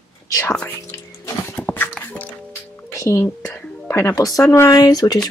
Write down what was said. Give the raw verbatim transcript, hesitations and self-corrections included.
Chai. Pink Pineapple Sunrise, which is